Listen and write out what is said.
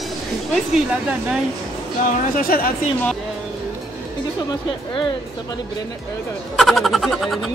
Uy, skila, danay. So, nasa shout out sa imo. Yes. Thank you so much kay Earl sa palibre ni Earl. Grabe si Earl.